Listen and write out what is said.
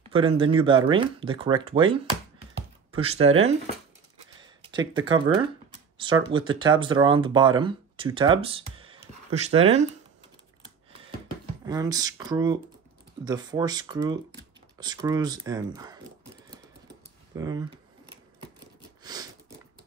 Put in the new battery the correct way. Push that in. Take the cover. Start with the tabs that are on the bottom, two tabs. Push that in and screw the four screws in. Boom.